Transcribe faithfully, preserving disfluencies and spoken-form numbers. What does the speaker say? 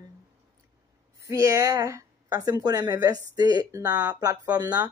Fyè, paske m konnen m envesti nan platfòm nan.